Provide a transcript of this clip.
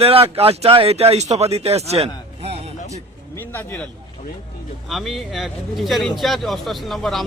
কাজটা এটা ইস্তফা দিতে এসছেন। মীর নাজির আলী, আমি teacher in charge 88 নম্বর।